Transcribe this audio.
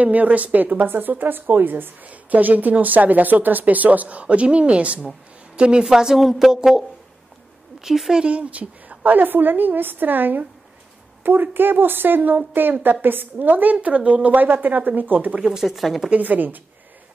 Meu respeito, mas as outras coisas que a gente não sabe das outras pessoas ou de mim mesmo, que me fazem um pouco diferente. Olha, fulaninho é estranho. Por que você não tenta, não dentro do, não vai bater nada, me conte, por que você é estranha, por que é diferente?